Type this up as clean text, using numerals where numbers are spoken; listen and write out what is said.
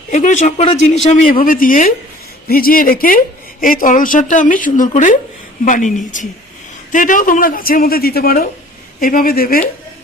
এগুলো সব কটা জিনিস আমি এভাবে দিয়ে ভিজিয়ে রেখে এই তরল সারটা আমি সুন্দর করে বানিয়ে নিয়েছি। তো এটাও তোমরা গাছের মধ্যে দিতে পারো, এইভাবে দেবে।